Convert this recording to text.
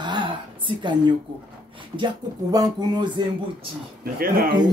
Sikanyoko nja kukuba nkunoza embuki. Lekeraawo.